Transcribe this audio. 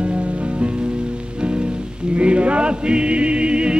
Mira si.